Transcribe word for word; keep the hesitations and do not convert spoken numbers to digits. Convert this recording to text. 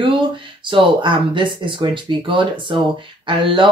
So um, this is going to be good. So I love.